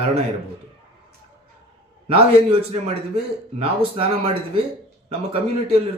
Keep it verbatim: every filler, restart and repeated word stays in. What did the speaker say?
ಕಾರಣ ಇರಬಹುದು. ನಾವೇನು ಯೋಚನೆ ಮಾಡಿದ್ವಿ, ನಾವು ಸ್ನಾನ ಮಾಡಿದ್ವಿ, ನಮ್ಮ ಕಮ್ಯುನಿಟಿಯಲ್ಲಿ.